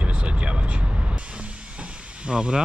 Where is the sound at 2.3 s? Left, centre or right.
Right.